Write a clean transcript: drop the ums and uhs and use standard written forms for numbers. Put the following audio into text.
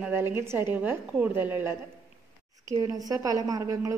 അല്ലെങ്കിൽ ചരിവ് കൂടുതലുള്ളത്. സ്ക്യൂനെസ് പല മാർഗങ്ങൾ.